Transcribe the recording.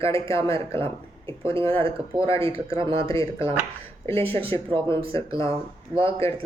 கிடைக்காம இருக்கலாம். இப்போ நீங்கள் வந்து அதுக்கு போராடிட்டு இருக்கிற மாதிரி இருக்கலாம். ரிலேஷன்ஷிப் ப்ராப்ளம்ஸ் இருக்கலாம். ஒர்க் இடத்துல.